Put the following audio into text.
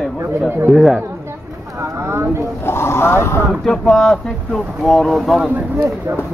জি sir. দুটো পাশ একটু বড় ধরনের।